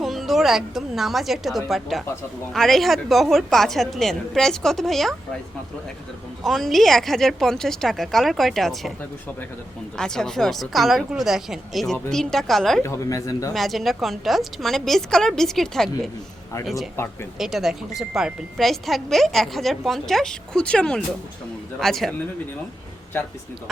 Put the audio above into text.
সুন্দর একদম নামাজ একটা দোপাট্টা, 2.5 হাত বহর, 5 হাত লেন্থ। প্রাইস কত ভাইয়া? প্রাইস মাত্র 1050। অনলি 1050 টাকা। কালার কয়টা আছে? থাকবে সব 1050। আচ্ছা ভিউয়ার্স, কালারগুলো দেখেন, এই যে তিনটা কালার। এটা হবে magenta, magenta contrast, মানে base colour biscuit থাকবে। আর এটা হলো পার্পল। এটা দেখেন, এটা হচ্ছে পার্পল। প্রাইস থাকবে 1050 খুচরা মূল্য। খুচরা মূল্য। যারা নেবে মিনিমাম 4 পিস নিতে হবে।